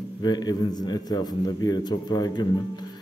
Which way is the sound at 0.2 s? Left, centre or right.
Centre.